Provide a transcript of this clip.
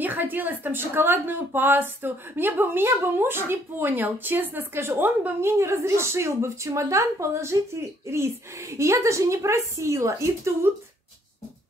Мне хотелось там шоколадную пасту. Меня бы муж не понял, честно скажу. Он бы мне не разрешил бы в чемодан положить рис. И я даже не просила. И тут.